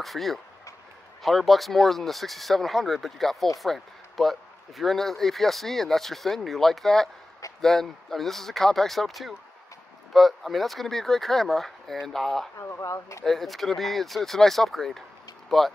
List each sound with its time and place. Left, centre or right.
0.0 s speech: centre
12.5 s speech: left
13.2 s speech: centre